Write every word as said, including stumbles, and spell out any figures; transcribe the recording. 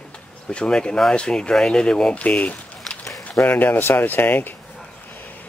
which will make it nice when you drain it. It won't be running down the side of the tank.